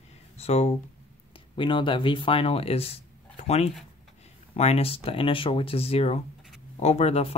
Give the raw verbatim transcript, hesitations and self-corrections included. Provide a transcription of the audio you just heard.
So we know that V final is twenty minus the initial, which is zero, over the